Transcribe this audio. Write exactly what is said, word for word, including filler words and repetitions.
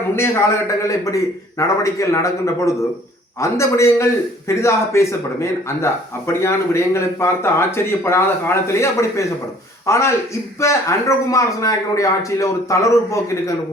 முன்னைய காலகட்டங்களில் இப்படி நடவடிக்கைகள் நடக்கின்ற பொழுது அந்த விடயங்கள் பெரிதாக பேசப்படும். ஏன் அந்த அப்படியான விடயங்களை பார்த்து ஆச்சரியப்படாத காலத்திலேயே அப்படி பேசப்படும். ஆனால் இப்ப அனுரகுமார நாயக்கனுடைய ஆட்சியில ஒரு தளர்வு போக்கு இருக்கின்ற.